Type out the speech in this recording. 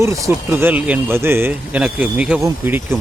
ஊர் சுற்றுதல் என்பது எனக்கு மிகவும் பிடிக்கும்.